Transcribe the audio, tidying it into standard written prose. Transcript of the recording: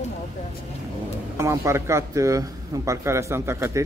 Am parcat în parcarea Santa Caterina.